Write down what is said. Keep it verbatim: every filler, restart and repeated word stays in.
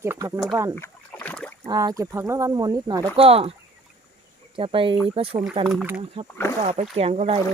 เก็บผักในบ้าน อ่าเก็บผักในบ้านมนนิดหน่อยแล้วก็ จะไปผสมกันนะครับ แล้วก็เอาไปแกงก็ได้เลย